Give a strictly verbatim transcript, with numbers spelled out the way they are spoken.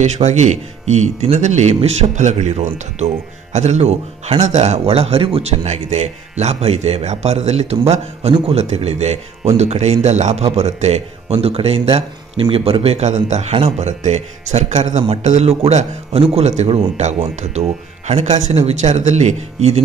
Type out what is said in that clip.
ವಿಶೇಷವಾಗಿ ಈ ದಿನದಲ್ಲಿ ಮಿಶ್ರ ಫಲಗಳಿರುವಂಥದ್ದು. ಅದರಲ್ಲೂ ಹಣದ ಒಳಹರಿವು ಚೆನ್ನಾಗಿದೆ, ಲಾಭ ಇದೆ, ವ್ಯಾಪಾರದಲ್ಲಿ ತುಂಬ ಅನುಕೂಲತೆಗಳಿದೆ. ಒಂದು ಕಡೆಯಿಂದ ಲಾಭ ಬರುತ್ತೆ, ಒಂದು ಕಡೆಯಿಂದ ನಿಮಗೆ ಬರಬೇಕಾದಂಥ ಹಣ ಬರುತ್ತೆ. ಸರ್ಕಾರದ ಮಟ್ಟದಲ್ಲೂ ಕೂಡ ಅನುಕೂಲತೆಗಳು ಉಂಟಾಗುವಂಥದ್ದು. ಹಣಕಾಸಿನ ವಿಚಾರದಲ್ಲಿ ಈ ದಿನ.